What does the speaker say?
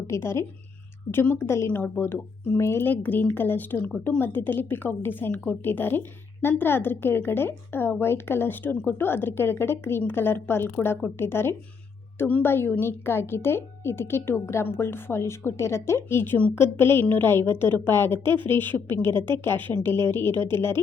ಕೊಟ್ಟಿದ್ದಾರೆ. ಜುಮುಕದಲ್ಲಿ ನೋಡ್ಬೋದು, ಮೇಲೆ green colour stone ಕೊಟ್ಟು ಮಧ್ಯದಲ್ಲಿ ಪಿಕಾಕ್ ಡಿಸೈನ್ ಕೊಟ್ಟಿದ್ದಾರೆ. ನಂತರ ಅದ್ರ ಕೆಳಗಡೆ white colour stone ಕೊಟ್ಟು ಅದ್ರ ಕೆಳಗಡೆ cream colour pearl ಕೂಡ ಕೊಟ್ಟಿದ್ದಾರೆ. ತುಂಬ ಯೂನಿಕ್ ಆಗಿದೆ. ಇದಕ್ಕೆ 2 gram gold polish ಕೊಟ್ಟಿರುತ್ತೆ. ಈ ಜುಮ್ಕದ ಬೆಲೆ ₹250 ಆಗುತ್ತೆ. ಫ್ರೀ ಶಿಪ್ಪಿಂಗ್ ಇರುತ್ತೆ, cash on delivery ಇರೋದಿಲ್ಲ ರೀ.